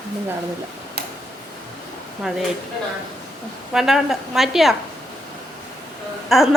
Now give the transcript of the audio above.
ഒന്നും കാണുന്നില്ല, മഴയായിട്ട്. വേണ്ട വേണ്ട, മാറ്റിയാ.